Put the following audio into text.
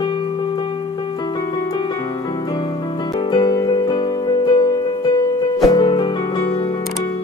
(no speech)